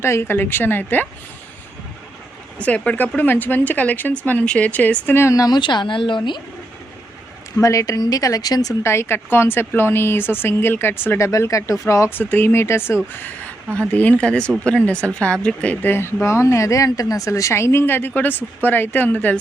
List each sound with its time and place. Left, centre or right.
0.0 s a woman's voice: left
2.6 s a woman's voice: centre
5.3 s speech: left
5.5 s a woman's voice: left
7.5 s speech: left
8.8 s a woman's voice: left
11.2 s speech: left
12.1 s a woman's voice: left
15.8 s a woman's voice: left